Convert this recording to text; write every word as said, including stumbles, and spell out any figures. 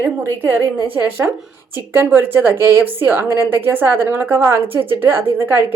മുറി കയറി ഇരുന്നതിന് ശേഷം ചിക്കൻ പൊരിച്ചതോ കെ എഫ് സിയോ അങ്ങനെ എന്തൊക്കെയോ സാധനങ്ങളൊക്കെ വാങ്ങിച്ച് വെച്ചിട്ട് അതിൽ നിന്ന് കഴിക്കും.